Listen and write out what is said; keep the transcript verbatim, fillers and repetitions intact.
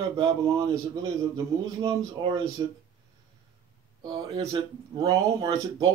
Babylon? Is it really the, the Muslims, or is it uh, is it Rome, or is it both?